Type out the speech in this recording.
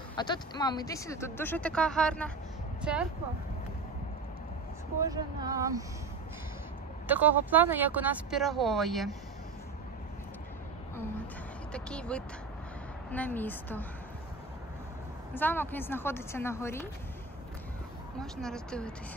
А тут, мам, іди сюди, тут дуже така гарна церква. Схожа на такого плану, як у нас Пірогова є. От. І такий вид на місто. Замок, він знаходиться на горі. Можна роздивитися.